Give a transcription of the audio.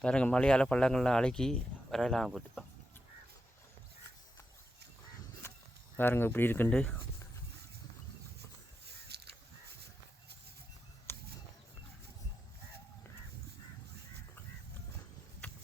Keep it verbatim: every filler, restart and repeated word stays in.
பாருங்கள், மழையால் பள்ளங்கள்லாம் அழுக்கி வரலாம் போட்டு. பாருங்கள் எப்படி இருக்குண்டு.